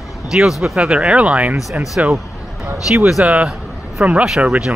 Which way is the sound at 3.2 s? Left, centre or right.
Right.